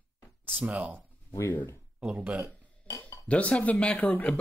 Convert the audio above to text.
smell. Weird. A little bit. Does have the macro.